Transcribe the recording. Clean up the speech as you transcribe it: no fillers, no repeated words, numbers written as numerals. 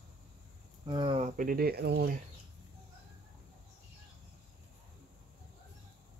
Nah, PDD nunggu nih.